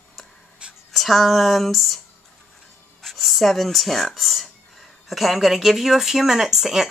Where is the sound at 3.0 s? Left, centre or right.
Centre.